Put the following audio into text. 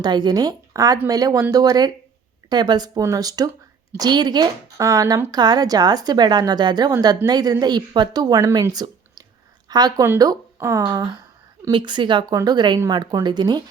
ಇದ್ದೀನಿ. ಆದಮೇಲೆ 1.5 ಟೇಬಲ್ ಸ್ಪೂನಷ್ಟು ಜೀರಿಗೆ, ನಮ್ಮ ಖಾರ ಜಾಸ್ತಿ ಬೇಡ ಅನ್ನೋದಾದರೆ ಒಂದು 15ರಿಂದ 20 ಒಣಮೆಣಸು ಹಾಕ್ಕೊಂಡು ಮಿಕ್ಸಿಗೆ ಹಾಕ್ಕೊಂಡು ಗ್ರೈಂಡ್ ಮಾಡ್ಕೊಂಡಿದ್ದೀನಿ.